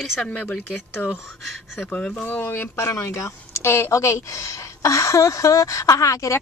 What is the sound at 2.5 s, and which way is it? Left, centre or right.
Speech, left.